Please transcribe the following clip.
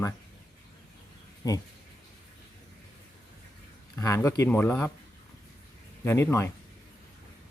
นะ นี่ อาหารก็กินหมดแล้วครับ เหลือนิดหน่อย